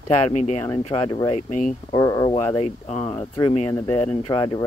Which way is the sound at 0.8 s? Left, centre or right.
Left.